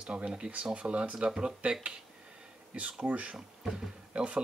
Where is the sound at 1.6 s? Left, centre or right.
Right.